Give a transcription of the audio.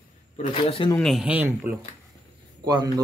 Pero estoy haciendo un ejemplo. Cuando